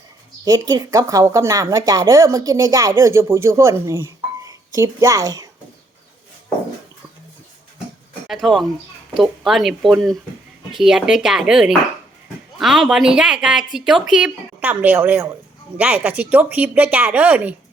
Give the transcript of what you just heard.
เฮ็ดกินกับข้าวกับน้ำเนาะจ้าเด้อ มากินในยายเด้อ จุผู้จุคนนี่ คลิปยาย ท้องตุ อันนี้ป่นเขียดเด้อจ้าเด้อนี่ เอา บัดนี้ยายก็สิจบคลิป ตำแล้วแล้ว ยายก็สิจบคลิปเด้อจ้าเด้อนี่